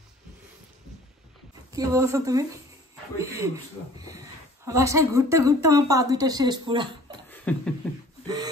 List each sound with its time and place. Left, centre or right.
1.7 s speech: centre
4.6 s speech: centre
7.2 s beatboxing: centre